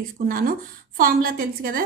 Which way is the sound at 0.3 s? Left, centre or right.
Right.